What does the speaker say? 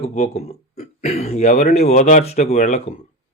పోకుము, ఎవరిని ఓదార్చుటకు వెళ్ళకుము.